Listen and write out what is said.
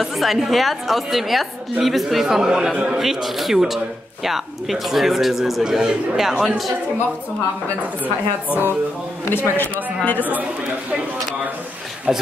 Das ist ein Herz aus dem ersten Liebesbrief von Mone. Richtig cute. Ja, richtig cute. Sehr, sehr, sehr, sehr geil. Ja, und gemocht zu haben, wenn sie das Herz so nicht mehr geschlossen hat. Nee, das ist Also